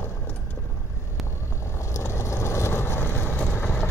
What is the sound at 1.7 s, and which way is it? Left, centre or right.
Vehicle, left.